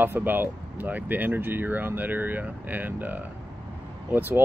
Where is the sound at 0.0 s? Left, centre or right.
Right.